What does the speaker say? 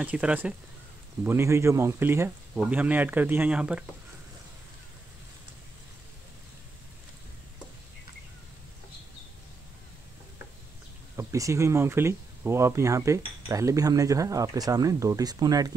अच्छी तरह से। भुनी हुई जो मूंगफली है वो भी हमने ऐड कर दी है यहाँ पर। अब पिसी हुई मूंगफली वो आप यहाँ पे पहले भी हमने जो है आपके सामने 2 टीस्पून ऐड की।